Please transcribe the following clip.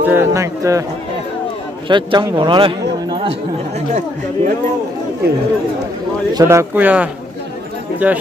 Năng sẽ chống của nó đây. Sau đó cú ya.